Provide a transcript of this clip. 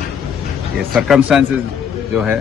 ये सर्कमस्टांसेस जो है।